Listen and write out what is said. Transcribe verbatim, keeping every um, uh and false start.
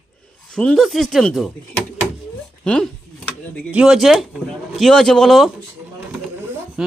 সুন্দর সিস্টেম তো। হুম, কি হয়েছে, কি হয়েছে বলো?